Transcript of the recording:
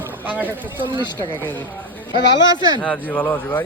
পাঙাশ 140 টাকা কেজি। ভাই ভালো আছেন? হ্যাঁ জি, ভালো আছি ভাই।